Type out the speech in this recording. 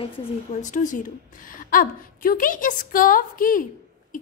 X is equals to 0। अब क्योंकि इस कर्व की